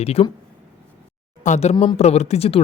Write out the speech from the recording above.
അധർമ്മം പ്രവർത്തിച്ചു.